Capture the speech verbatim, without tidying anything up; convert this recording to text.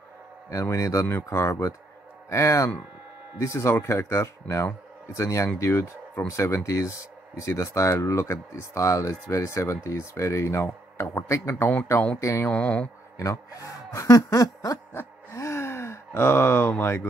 And we need a new car, but... And this is our character now. It's a young dude from seventies. You see the style, look at the style, it's very seventies, very, you know. You know. Oh my goodness.